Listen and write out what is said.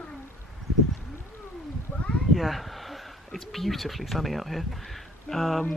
Yeah, it's beautifully sunny out here.